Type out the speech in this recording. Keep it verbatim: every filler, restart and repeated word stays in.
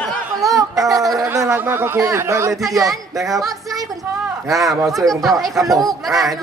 คุณลูก อ่าน่ารักมากครอบครัวอุ่นมากเลยทีเดียวนะครับ มอบเสื้อให้คุณพ่อ อ่ามอบเสื้อให้คุณพ่อ มอบกระเป๋าให้ ครับผม คุณลูกแล้วกัน อ่า